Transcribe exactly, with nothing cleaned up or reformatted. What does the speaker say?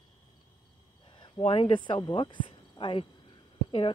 Wanting to sell books. I, you know,